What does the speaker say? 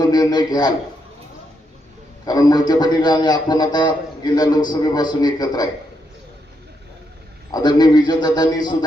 निर्णय घ्याल, कारण मोहिते पाटील आणि आपण आता गेल्या लोकसभेपासून एकत्र आहे. आदरणीय विजयदादांनी सुद्धा.